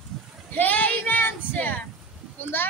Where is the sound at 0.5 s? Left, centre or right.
Left.